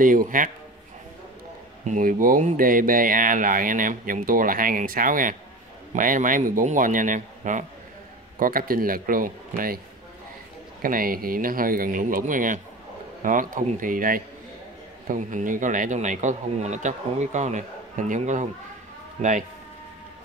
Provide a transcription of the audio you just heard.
WH 14 DBAL nha anh em, dòng tua là 2600 nha. Máy 14V nha anh em. Đó, có cấp chinh lực luôn. Đây, cái này thì nó hơi gần lủng lủng rồi nha. Đó, thun thì đây, thun hình như có lẽ trong này có thun mà nó chắc không biết có này, hình như không có thun. Đây.